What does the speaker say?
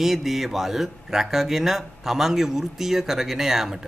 මේ දේවල් රැකගෙන තමන්ගේ වෘත්තීය කරගෙන යාමට.